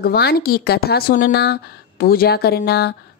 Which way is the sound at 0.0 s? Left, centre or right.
Left.